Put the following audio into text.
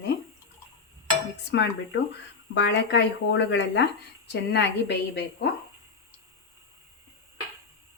Mix ಮಾಡಿಬಿಟ್ಟು ಬಾಳೆಕಾಯಿ ಹೋಳುಗಳೆಲ್ಲ ಚೆನ್ನಾಗಿ ಬೇಯಬೇಕು.